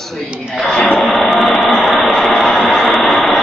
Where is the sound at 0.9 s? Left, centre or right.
Centre.